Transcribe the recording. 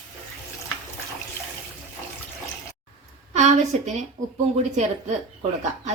ആവശ്യത്തിന് ഉപ്പും കൂടി ചേർത്ത് കൊടുക്കാം.